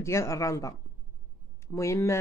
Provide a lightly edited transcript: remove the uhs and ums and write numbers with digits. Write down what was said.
ديال الرنده. المهم.